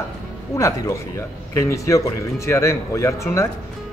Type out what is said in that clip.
Una trilogía que inició con Irrintziaren Oihartzunak.